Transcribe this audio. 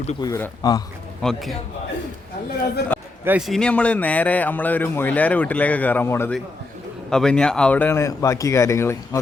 പോയി വരാം. ആ, ഓക്കെ ഗൈസ്, ഇനി നമ്മൾ നേരെ നമ്മളെ ഒരു മൊയിലാരെ വീട്ടിലേക്ക് കയറാൻ പോണത്. അപ്പോൾ ഇനി അവിടെയാണ് ബാക്കി കാര്യങ്ങൾ.